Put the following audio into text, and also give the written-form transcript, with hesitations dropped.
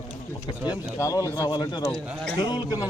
ఒక టీఎంసీ కాలువలకు రావాలంటే రావు, చెరువుల కింద.